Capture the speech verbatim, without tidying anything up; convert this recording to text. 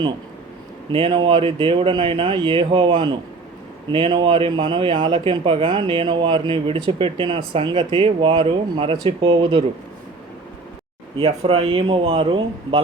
నేను వారి దేవుడనైన యెహోవాను. నేను వారి మనవి ఆలకింపగా నేను వారిని విడిచిపెట్టిన సంగతి వారు మరచిపోవుదురు. ఎఫ్రాయిమువారు.